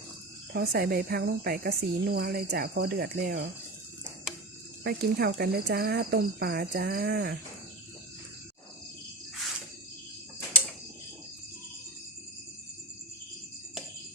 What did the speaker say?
พอใส่ใบผักลงไปก็สีนัวเลยจ้ะ พอเดือดแล้ว ไปกินข้าวกันเด้อจ้า ต้มปลาจ้า